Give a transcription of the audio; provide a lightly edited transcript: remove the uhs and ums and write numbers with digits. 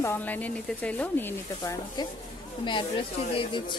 বা অনলাইনে নিতে চাইলেও নিয়ে নিতে পারেন। ওকে, আমি অ্যাড্রেসটি দিয়ে দিচ্ছি।